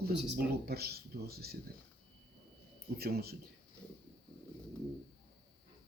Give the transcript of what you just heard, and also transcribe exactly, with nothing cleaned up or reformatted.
Коли По цій справі. було перше судове засідання у цьому суді?